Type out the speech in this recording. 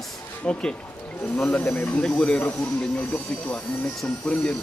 Te noonu la demee. Bu ñu dugalee recours, dañoo jox victoire, mu nekk sama première.